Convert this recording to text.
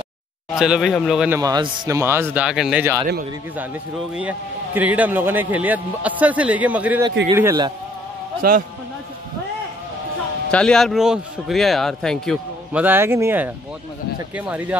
चलो भाई, हम लोग नमाज अदा करने जा रहे हैं। मगरिब की अज़ानें शुरू हो गई हैं। क्रिकेट हम लोगों ने खेली है, असर से लेके मगरिब तक क्रिकेट खेला है। सर चल यार ब्रो, शुक्रिया यार, thank you. मज़ा आया कि नहीं आया? बहुत मज़ा आया। छक्के मारी जा।